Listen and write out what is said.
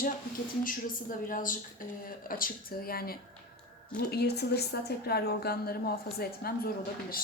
Paketimin şurası da birazcık açıktı. Yani bu yırtılırsa tekrar yorganları muhafaza etmem zor olabilir.